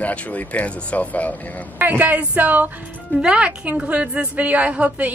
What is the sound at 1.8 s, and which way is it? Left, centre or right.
Speech, right.